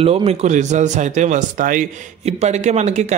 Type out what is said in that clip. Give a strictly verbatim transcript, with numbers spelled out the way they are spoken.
మీకు రిజల్ట్స్ అయితే వస్తాయి. ఇప్పటికే మనకి.